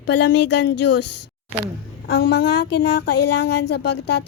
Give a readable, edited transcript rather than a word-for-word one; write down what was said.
Palamigan juice. Ang mga kinakailangan sa pagtatayo.